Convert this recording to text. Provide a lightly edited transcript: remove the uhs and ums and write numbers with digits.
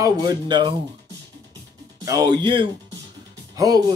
I would know. Oh, you. Oh.